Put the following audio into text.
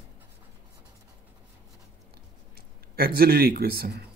Auxiliary equation.